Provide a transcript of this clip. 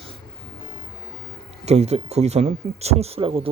거기서는 청수라고도.